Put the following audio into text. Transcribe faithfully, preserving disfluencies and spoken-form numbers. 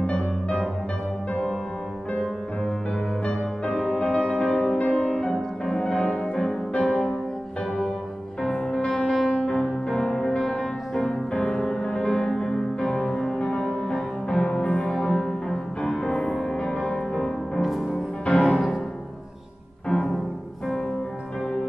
(no speech)